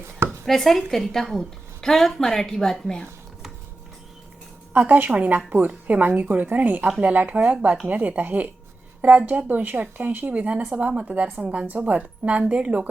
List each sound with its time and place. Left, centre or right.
0.4 s a woman's voice: centre
4.7 s a woman's voice: right
10.3 s a woman's voice: right